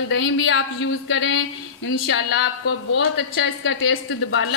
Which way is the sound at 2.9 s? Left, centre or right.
Left.